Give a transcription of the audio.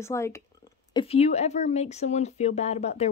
It's like, if you ever make someone feel bad about their